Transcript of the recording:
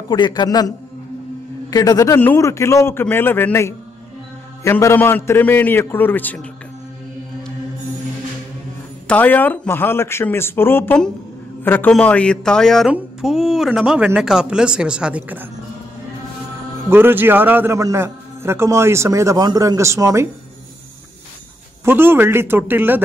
கூடிய கண்ணன் கிட்டத்தட்ட 100 கிலோவுக்கு மேல வெண்ணெய் எம்பெருமான் திருமேனியை குளிர்விச்சுருக்கு. தாயார் மகாலட்சுமி ஸ்வரூபம் ரகுமாயி தாயாரும் பூரணமா வெண்ணெய் காப்புல சேவை சாதிக்கிறார். குருஜி ஆராதனை பண்ண ரகுமாயி சமேத பாண்டுரங்க சுவாமி புது வெள்ளி தொட்டில்ல.